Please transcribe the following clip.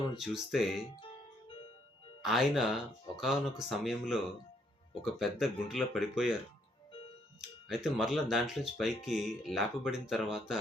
చూస్తే ఆయన ఒకానొక సమయంలో ఒక పెద్ద గుంటలో పడిపోయారు. అయితే మరలా దాంట్లోంచి పైకి లేపబడిన తర్వాత.